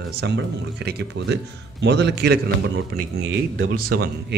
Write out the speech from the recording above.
சம்பளம் உங்களுக்கு கிடைக்க போகுது. முதல்ல கீழே இருக்கிற நம்பர் நோட் பண்ணிக்கோங்க, 877.